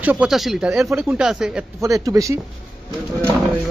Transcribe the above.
185 litre. এরপরে কোনটা আছে? এরপরে একটু বেশি? এরপরে আপনার।